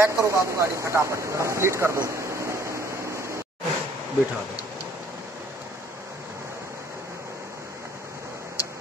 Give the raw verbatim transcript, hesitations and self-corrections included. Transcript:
Pack करो बाबू गाड़ी फटाफट, कंप्लीट कर दो, बिठा दो।